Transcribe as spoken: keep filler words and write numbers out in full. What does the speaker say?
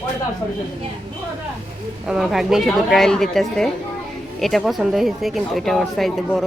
আমার ভাগ্নি শুধু ট্রায়াল দিতেছে। এটা পছন্দ হয়েছে, কিন্তু এটা ওর সাইজে বড়।